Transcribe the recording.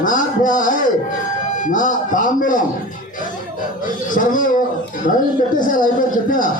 నా తాంబూలం సర్వ పెట్టేశారు, అయిపోయింది చెప్పా.